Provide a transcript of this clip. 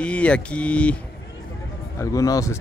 Y aquí algunos.